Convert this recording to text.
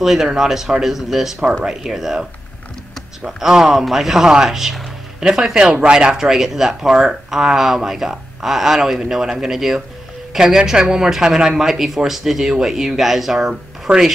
Hopefully they're not as hard as this part right here, though. Oh my gosh. And if I fail right after I get to that part, oh my god. I don't even know what I'm going to do. Okay, I'm going to try one more time, and I might be forced to do what you guys are pretty